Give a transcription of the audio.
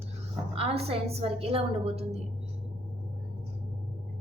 All science వారికి ఎలా ఉండబోతుంది?